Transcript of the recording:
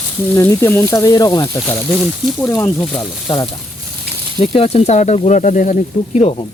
নিতে মন চাবে এরকম একটা চারা। দেখুন কি পরিমাণ ঝোপড়ালো চারাটা, দেখতে পাচ্ছেন চারাটার গোড়াটা দেখেন একটু কীরকম।